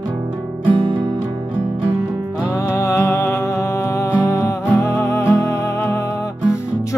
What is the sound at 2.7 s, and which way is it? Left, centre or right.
Music, left.